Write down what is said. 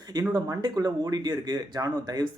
என்னோட மண்டைக்குள்ள ஓடிட்டே இருக்கு. ஜானு தயவு